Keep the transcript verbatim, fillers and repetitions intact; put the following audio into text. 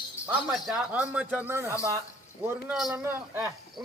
மாமச்சான். மாமச்சான் தானே? ஆமா. ஒரு நாள் அண்ணா. ஆ.